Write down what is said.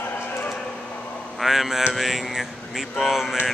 I am having meatball marinara.